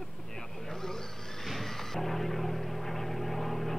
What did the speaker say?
Yeah.